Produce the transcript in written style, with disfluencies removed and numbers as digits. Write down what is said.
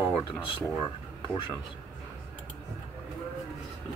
Forward in slower portions.